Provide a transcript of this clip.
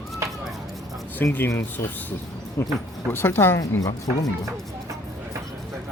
생기는 소스. 뭐 설탕인가? 소금인가?